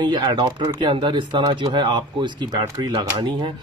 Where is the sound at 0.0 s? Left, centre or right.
Right.